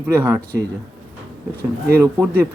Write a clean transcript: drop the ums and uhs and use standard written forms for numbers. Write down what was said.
পিঁপড়ে হাঁটছে, এই যে দেখছেন, এর উপর দিয়ে।